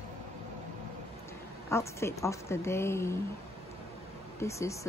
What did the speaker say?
Outfit of the day. This is